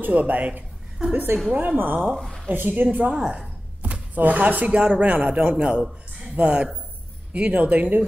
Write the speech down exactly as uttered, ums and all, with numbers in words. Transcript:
To a bank. We say, Grandma, and she didn't drive. So how she got around, I don't know. But, you know, they knew.